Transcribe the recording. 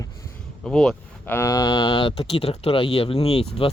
Вот. Такі трактора є в лінійці.